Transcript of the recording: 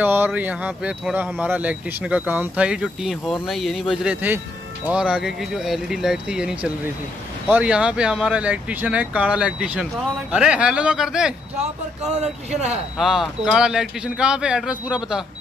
और यहाँ पे थोड़ा हमारा इलेक्ट्रिशियन का काम था, ये जो टी हॉर्न है ये नहीं बज रहे थे और आगे की जो LED light थी ये नहीं चल रही थी। और यहाँ पे हमारा इलेक्ट्रिशियन है, काला इलेक्ट्रिशियन। अरे हेलो तो कर दे। जहाँ पर काला इलेक्ट्रिशियन है। हाँ काला इलेक्ट्रिशियन कहाँ पे, एड्रेस पूरा बता।